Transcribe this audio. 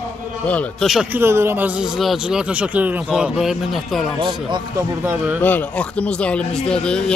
Bəli, təşəkkür edirəm əziz izləyicilər, təşəkkür edirəm Fuad bəy, minnətdaram sizə. Akt da buradadır. Bəli, aktımız da əlimizdədir.